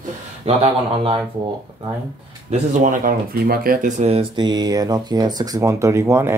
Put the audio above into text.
Got that one online for 9. This is the one I got from flea market. This is the Nokia 6131.